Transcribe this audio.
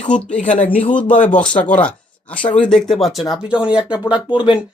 এখানে নিখুঁতভাবে বক্সটা করা, আশা করি দেখতে পাচ্ছেন। আপনি যখন এই একটা প্রোডাক্ট পরবেন,